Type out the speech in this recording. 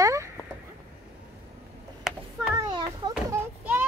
Fire, okay.